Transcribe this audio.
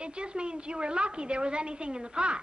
It just means you were lucky there was anything in the pot.